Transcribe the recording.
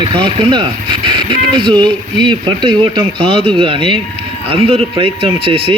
కాకుండా ఈరోజు ఈ పట్ట ఇవ్వటం కాదు, కానీ అందరూ ప్రయత్నం చేసి.